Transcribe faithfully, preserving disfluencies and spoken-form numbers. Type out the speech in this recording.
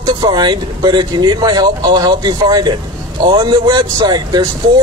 To find, but if you need my help, I'll help you find it. On the website, there's four.